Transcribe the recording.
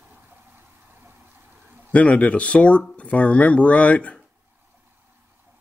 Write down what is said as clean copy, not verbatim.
Then I did a sort, if I remember right.